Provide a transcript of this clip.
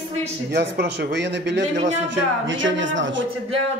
Слышите? Я спрашиваю, военный билет для вас ничего не значит? Работе, для